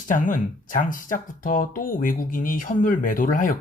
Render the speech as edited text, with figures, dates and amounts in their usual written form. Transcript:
시장은 장 시작부터 또 외국인이 현물 매도를 하였고.